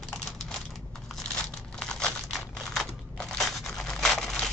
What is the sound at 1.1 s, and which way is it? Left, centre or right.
Crumpling, centre.